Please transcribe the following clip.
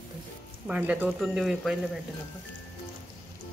भांड्यात ओतून देऊया पहिले बॅटर आपण.